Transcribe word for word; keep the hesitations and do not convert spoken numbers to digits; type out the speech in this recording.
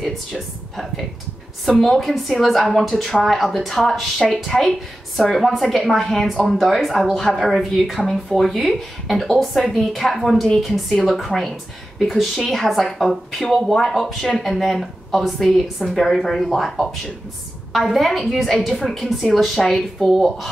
It's just perfect. Some more concealers I want to try are the Tarte Shape Tape. So once I get my hands on those, I will have a review coming for you. And also the Kat Von D concealer creams, because she has like a pure white option and then obviously some very, very light options. I then use a different concealer shade for